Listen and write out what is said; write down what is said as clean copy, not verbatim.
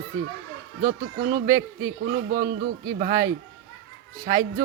যত কোনো ব্যক্তি, কোনো বন্ধু কি ভাই সাহায্য।